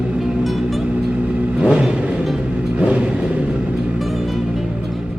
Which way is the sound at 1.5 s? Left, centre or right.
Right.